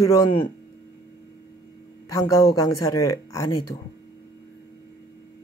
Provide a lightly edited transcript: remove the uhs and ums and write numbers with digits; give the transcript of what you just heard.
그런 방과후 강사를 안 해도.